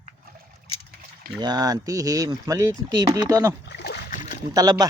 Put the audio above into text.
Yan, tihim. Maliit yung tihim dito ano. Yung talaba.